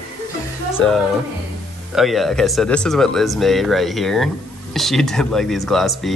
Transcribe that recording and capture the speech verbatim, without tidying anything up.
So, oh yeah, okay, so this is what Liz made right here. She did like these glass beads.